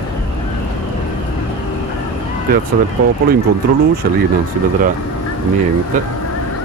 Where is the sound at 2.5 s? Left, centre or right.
Right.